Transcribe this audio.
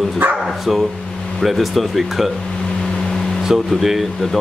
As well. So bladder stones recurred. So today the